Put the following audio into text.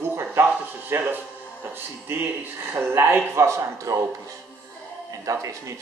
Vroeger dachten ze zelfs dat siderisch gelijk was aan tropisch. En dat is niet